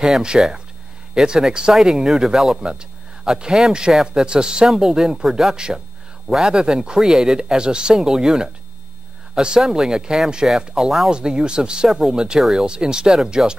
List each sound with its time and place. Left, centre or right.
0.3 s a man's voice: centre
12.4 s speech: centre
12.6 s speech: centre